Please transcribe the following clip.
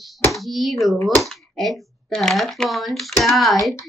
0. It's the font style.